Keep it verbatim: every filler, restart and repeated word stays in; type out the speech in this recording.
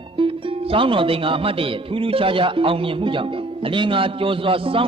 စောင်းတော်သိင်္ဂအမှတ်တရထူးထူးခြားခြားအောင်မြင်မှုကြောင့် အလင်္ကာကျော်စွာစောင်း။